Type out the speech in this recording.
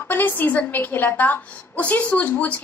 अपने सीजन में खेला था, उसी सूझबूझ।